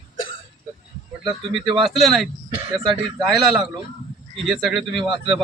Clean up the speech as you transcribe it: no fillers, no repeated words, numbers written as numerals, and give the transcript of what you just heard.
म्हटलं तुम्ही ते वाचले नाहीत, त्यासाठी जायला लागलो की हे सगळे तुम्ही वाचलं.